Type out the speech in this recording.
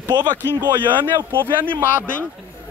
O povo aqui em Goiânia, o povo é animado, hein?